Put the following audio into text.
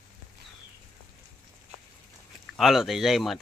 હાલો તો જય માતા.